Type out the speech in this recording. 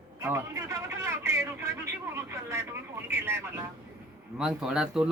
मग 2 दिवसापासून लावते, दुसऱ्या दिवशी फोन उचललाय, तुम्ही फोन केलाय मला. मग थोडा तू.